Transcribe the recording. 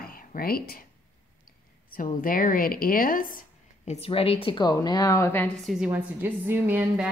right? So there it is. It's ready to go. Now, if Auntie Susie wants to just zoom in back.